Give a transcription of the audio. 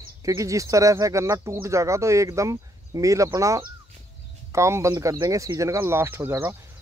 क्योंकि जिस तरह से गन्ना टूट जाएगा तो एकदम मिल अपना काम बंद कर देंगे, सीजन का लास्ट हो जाएगा।